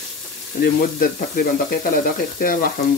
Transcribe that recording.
لمدة تقريبا دقيقة لدقيقتين. راح.